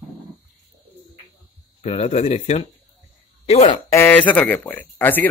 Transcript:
Pero en la otra dirección. Y bueno, se hace lo que puede. Así que.